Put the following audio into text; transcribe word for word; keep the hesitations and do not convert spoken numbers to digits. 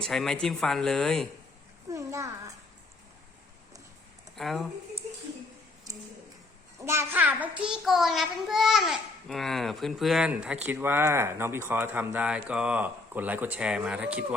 ใช้ไม้จิ้มฟันเลย เหมือนดอก เอา อย่าถามว่าขี้โกงนะเพื่อนๆอะ อ่าเพื่อนๆ ถ้าคิดว่าน้องบีคอทำได้ก็กดไลค์กดแชร์มาถ้าคิดว่า